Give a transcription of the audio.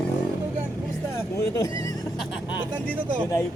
Tugan, kumusta? Kumusta to? Ba't nandito to? Doon tayo.